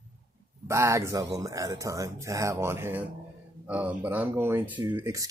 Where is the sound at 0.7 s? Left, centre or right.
Centre.